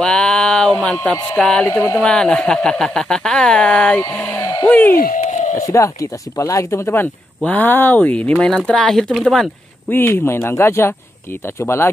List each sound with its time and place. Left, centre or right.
0.0 s a sound: centre
1.0 s speech: centre
1.7 s speech: left
2.0 s speech: centre
4.6 s speech: left
5.6 s speech: left; by 9.5 s centre
9.8 s speech: left